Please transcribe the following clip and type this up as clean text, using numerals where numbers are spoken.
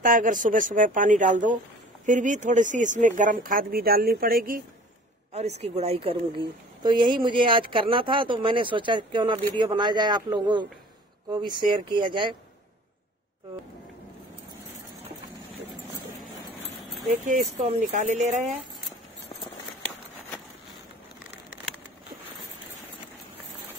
अगर सुबह सुबह पानी डाल दो, फिर भी थोड़ी सी इसमें गर्म खाद भी डालनी पड़ेगी और इसकी गुड़ाई करूंगी। तो यही मुझे आज करना था, तो मैंने सोचा क्यों ना वीडियो बनाया जाए, आप लोगों को भी शेयर किया जाए। तो देखिए इसको हम निकाले ले रहे हैं।